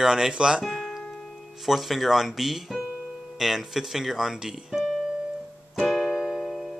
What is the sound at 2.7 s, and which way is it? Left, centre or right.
Piano, right.